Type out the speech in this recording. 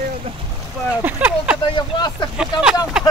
Прикол, когда я в ластах по камням.